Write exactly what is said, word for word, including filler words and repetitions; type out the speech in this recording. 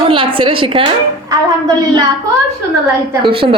কেমন লাগছে রে শিখা? আলহামদুলিল্লাহ, খুব সুন্দর লাগছে। খুব সুন্দর।